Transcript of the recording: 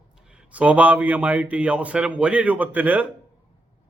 സ്വാഭാവികമായിട്ട് ഈ അവസരം വലിയ രൂപത്തിൽ.